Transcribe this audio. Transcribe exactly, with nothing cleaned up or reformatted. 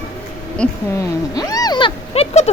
হুম, না।